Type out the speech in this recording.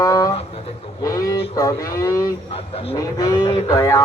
হে তবে নিবেদয়া।